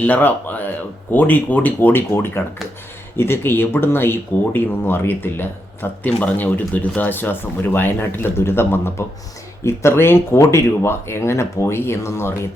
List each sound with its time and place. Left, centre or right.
0.0 s speech: left